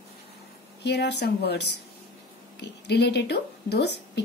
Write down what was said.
Here are some words, okay, related to those.